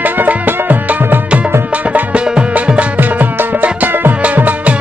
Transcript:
(no speech)